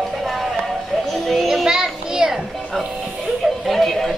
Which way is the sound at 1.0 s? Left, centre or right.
Centre.